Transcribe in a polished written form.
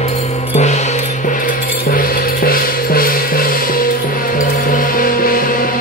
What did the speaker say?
(no speech)